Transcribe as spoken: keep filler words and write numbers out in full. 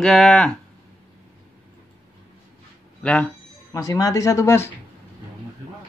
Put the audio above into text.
Enggak. Lah, masih mati satu, Bas.